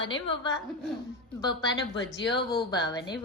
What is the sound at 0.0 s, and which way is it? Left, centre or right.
Speech, left.